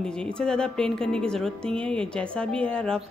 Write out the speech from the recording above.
लीजिए। इसे ज़्यादा प्लेन करने की ज़रूरत नहीं है, ये जैसा भी है रफ़।